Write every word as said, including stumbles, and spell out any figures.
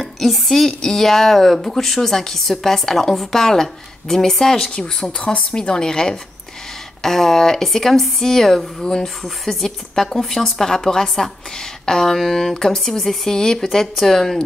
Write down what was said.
Ici, il y a beaucoup de choses, hein, qui se passent. Alors, on vous parle des messages qui vous sont transmis dans les rêves. Euh, et c'est comme si euh, vous ne vous faisiez peut-être pas confiance par rapport à ça. Euh, comme si vous essayiez peut-être euh,